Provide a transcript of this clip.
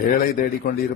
வேலை தேடிக்கொண்டிருப்ப.